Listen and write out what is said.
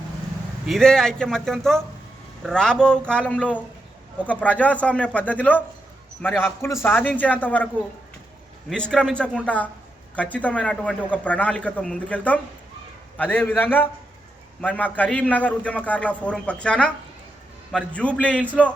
ఇదే ఐక్యమత్యంతో రాబో కాలంలో ఒక ప్రజాస్వామ్య పద్ధతిలో మరి హక్కులు సాధించేంత వరకు నిష్క్రమించకుండా ఖచ్చితమైనటువంటి ఒక ప్రణాళికతో ముందుకెళ్తాం. అదేవిధంగా మరి మా కరీంనగర్ ఉద్యమకారుల ఫోరం పక్షాన మరి జూబ్లీ హిల్స్లో.